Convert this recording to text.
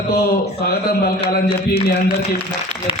స్వాగతం పలకాలని చెప్పి మీ అందరికీ విజ్ఞప్తి.